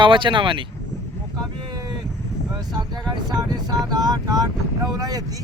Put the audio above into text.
गावाच्या नावाने. मुक्कामी संध्याकाळी 7:30, 8, 8, 9ला येते.